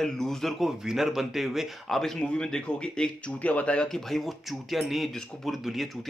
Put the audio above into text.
Loser को winner बनते हुए। आप इस मूवी में देखोगे एक चूतिया बताएगा कि भाई वो चूतिया नहीं है जिसको पूरी दुनिया चूतिया।